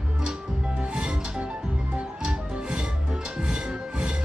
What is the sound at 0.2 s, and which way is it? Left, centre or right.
Music, centre.